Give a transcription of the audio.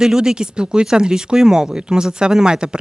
Люди, які спілкуються англійською мовою, тому за це ви не маєте.